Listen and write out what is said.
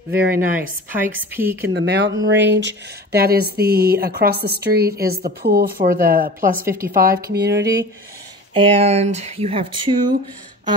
Very nice. Pikes Peak in the mountain range. That is the, across the street is the pool for the plus 55 community. And you have two.